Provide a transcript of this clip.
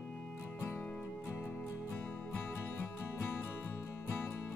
(no speech)